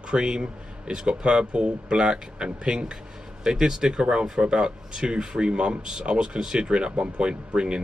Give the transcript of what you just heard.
Cream, it's got purple, black and pink. They did stick around for about 2-3 months. I was considering at one point bringing